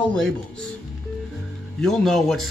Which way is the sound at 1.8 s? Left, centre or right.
Centre.